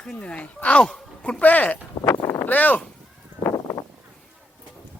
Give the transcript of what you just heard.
ขึ้นเหนื่อย เอ้า คุณเป้ เร็ว